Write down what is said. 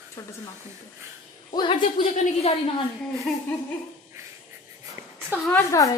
छोटे से नाखून पे। वो हर जगह पूजा करने की जा रही नहाने, इसका हाथ डाला।